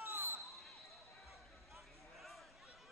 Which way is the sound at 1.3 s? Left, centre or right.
Centre.